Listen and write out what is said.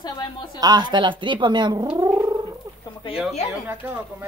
Se va a emocionar. Hasta las tripas me han... Como que yo me acabo de comer.